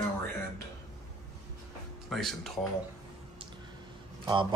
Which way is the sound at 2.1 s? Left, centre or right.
Centre.